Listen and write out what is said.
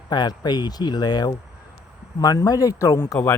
8 ปีที่แล้ว มันไม่ได้ตรงกับวัน